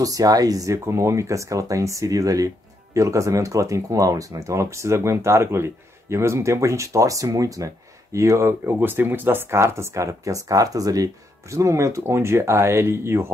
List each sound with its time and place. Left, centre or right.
0.0 s speech: right